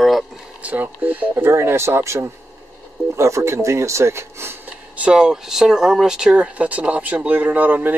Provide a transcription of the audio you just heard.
Up. So a very nice option for convenience sake. So center armrest here, that's an option, believe it or not, on Mini.